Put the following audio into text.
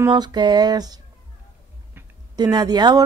Vemos que tiene a Diablo.